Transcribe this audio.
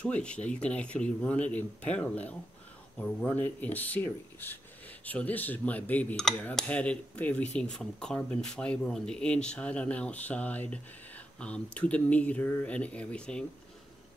Switch that you can actually run it in parallel or run it in series. So this is my baby here. I've had it everything from carbon fiber on the inside and outside to the meter and everything.